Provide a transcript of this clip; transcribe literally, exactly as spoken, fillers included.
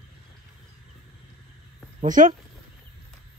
Mosur?